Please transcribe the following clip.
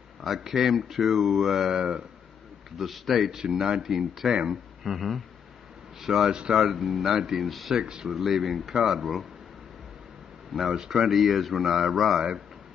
I came to the States in 1910. Mm-hmm. So I started in 1906 with Levy and Cardwell. And I was 20 years when I arrived.